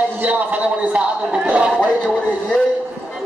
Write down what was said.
Iyaa fada wali saacadan ku way ka wareejiyey.